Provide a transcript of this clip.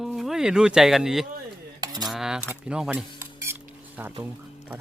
ยรู้ใจกันดี มาครับพี่น้องมานี่ สาดลงปลา